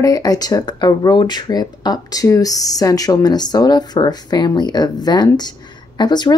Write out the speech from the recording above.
I took a road trip up to central Minnesota for a family event. I was really